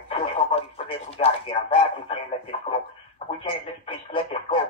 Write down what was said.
Kill somebody for this. We gotta get him back. We can't let this go. We can't let this go.